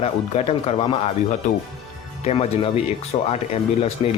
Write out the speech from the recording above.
ઉદ્ઘાટન કરવામાં આવ્યું હતું. તેમજ નવી 108 એમ્બ્યુલન્સની.